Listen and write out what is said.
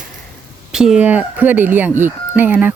เพื่อได้เลี้ยงอีกในอนา